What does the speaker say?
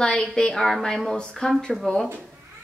Like they are my most comfortable.